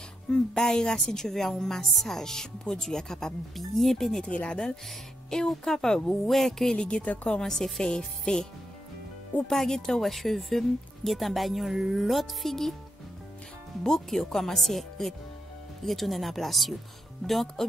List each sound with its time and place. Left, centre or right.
0.3 s speech: centre
4.3 s speech: left; by 6.7 s centre
6.7 s speech: centre
7.4 s speech: centre
9.5 s speech: centre
13.8 s speech: centre